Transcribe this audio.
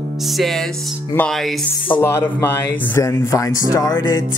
Says. Mice. A lot of mice. Then Vine started.